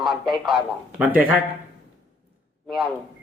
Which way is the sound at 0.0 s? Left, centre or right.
Centre.